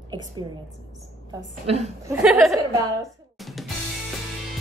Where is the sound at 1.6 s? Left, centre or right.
Right.